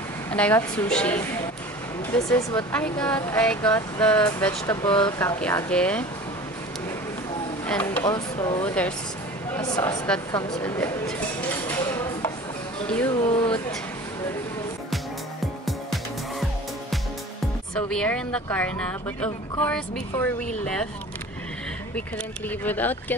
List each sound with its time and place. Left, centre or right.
0.3 s speech: centre
7.6 s speech: centre
13.1 s speech: centre
15.6 s music: centre
17.7 s speech: centre
22.5 s speech: centre